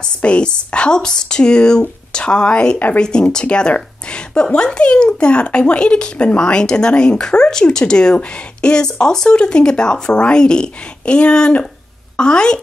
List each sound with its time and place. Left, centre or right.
0.0 s a woman's voice: left